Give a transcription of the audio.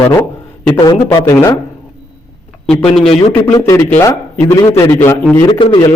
வரும். இப்போ வந்து பார்த்தீங்கன்னா இப்போ நீங்கள் யூடியூப்லையும் தேடிக்கலாம், இதுலேயும் தேடிக்கலாம். இங்கே இருக்கிறது.